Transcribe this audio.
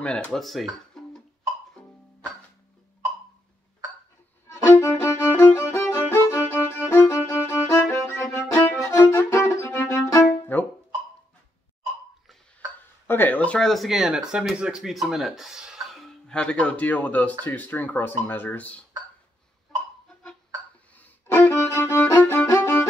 Minute. Let's see. Nope. Okay, let's try this again at 76 beats a minute. Had to go deal with those two string crossing measures.